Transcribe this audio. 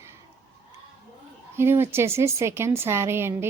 ఇది వచ్చేసి సెకండ్ శారీ అండి.